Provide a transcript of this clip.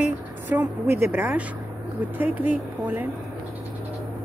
With the brush, we take the pollen.